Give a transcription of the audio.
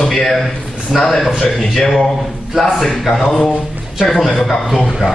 Sobie znane powszechnie dzieło, klasyk kanonu Czerwonego Kapturka.